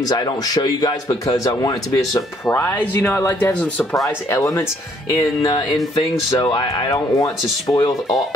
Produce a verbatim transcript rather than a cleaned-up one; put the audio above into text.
I don't show you guys because I want it to be a surprise. You know, I like to have some surprise elements in, uh, in things, so I, I don't want to spoil all,